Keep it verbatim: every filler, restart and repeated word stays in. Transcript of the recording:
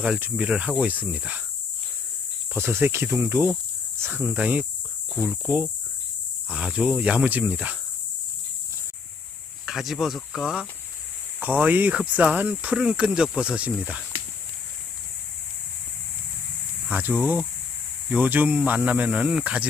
갈 준비를 하고 있습니다. 버섯의 기둥도 상당히 굵고 아주 야무집니다. 가지버섯과 거의 흡사한 푸른 끈적버섯입니다. 아주 요즘 만나면은 가지